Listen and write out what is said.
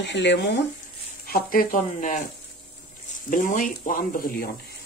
الليمون حطيتهم بالمي وعم بغليهم.